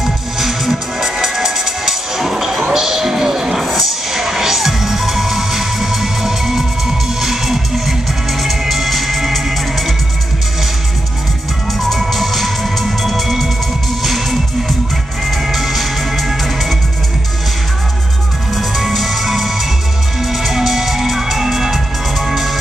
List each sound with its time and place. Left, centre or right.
0.0 s music: centre
11.9 s music: centre
15.5 s music: centre
18.5 s music: centre